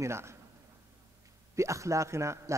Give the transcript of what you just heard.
بأخلاقنا. لا.